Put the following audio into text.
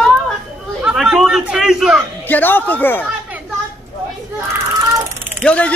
Let go of the taser! Get off of her! Yo, they